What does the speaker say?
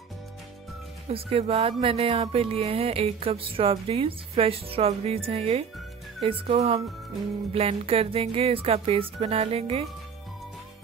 उसके बाद मैंने यहाँ पे लिए हैं 1 cup strawberries, fresh strawberries हैं ये। इसको हम ब्लेंड कर देंगे, इसका पेस्ट बना लेंगे।